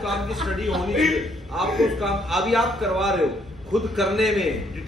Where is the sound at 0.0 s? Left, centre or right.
Centre.